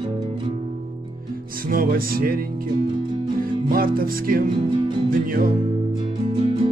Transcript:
Снова сереньким мартовским днем.